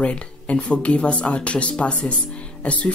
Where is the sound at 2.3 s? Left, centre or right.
Left.